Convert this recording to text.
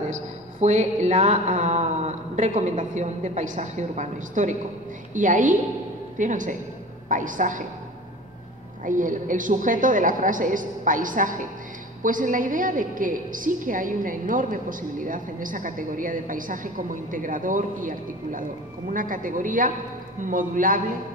Fue la recomendación de paisaje urbano histórico. Y ahí, fíjense, paisaje. Ahí el sujeto de la frase es paisaje. Pues en la idea de que sí que hay una enorme posibilidad en esa categoría de paisaje como integrador y articulador, como una categoría modulable.